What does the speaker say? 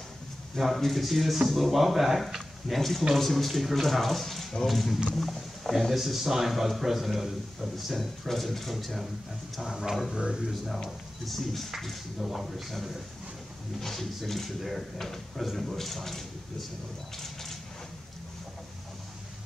Now, you can see this is a little while back. Nancy Pelosi was Speaker of the House. And this is signed by the President of the Senate, President Pro Tem at the time, Robert Byrd, who is now deceased. He's no longer a senator. And you can see the signature there, and President Bush signed this in a little while.